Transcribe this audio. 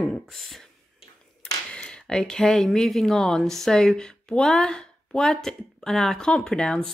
Thanks. Okay, moving on. So Bois, and I can't pronounce